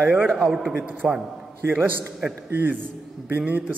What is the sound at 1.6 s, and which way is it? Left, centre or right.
Speech, right.